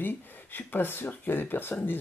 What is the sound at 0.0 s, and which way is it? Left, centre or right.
Speech, left.